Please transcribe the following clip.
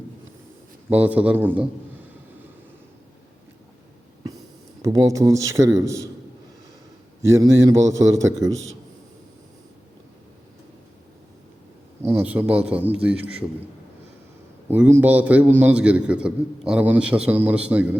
Balatalar burada. Bu balataları çıkarıyoruz. Yerine yeni balataları takıyoruz. Ondan sonra balatalarımız değişmiş oluyor. Uygun balatayı bulmanız gerekiyor tabi. Arabanın şase numarasına göre.